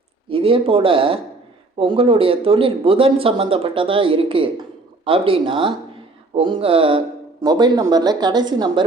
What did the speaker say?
இதே போல் உங்களுடைய தொழில் புதன் சம்மந்தப்பட்டதாக இருக்குது அப்படின்னா உங்கள் மொபைல் நம்பரில் கடைசி நம்பர்.